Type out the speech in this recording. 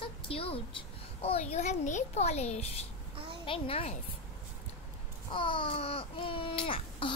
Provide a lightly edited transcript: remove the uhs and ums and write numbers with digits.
So cute. Oh, you have nail polish. Very nice. Oh, mwah.